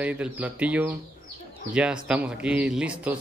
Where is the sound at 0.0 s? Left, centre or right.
Centre.